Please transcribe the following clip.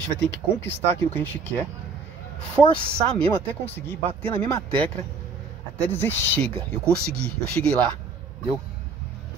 Gente vai ter que conquistar aquilo que a gente quer, forçar mesmo até conseguir, bater na mesma tecla, até dizer chega, eu consegui, eu cheguei lá, entendeu?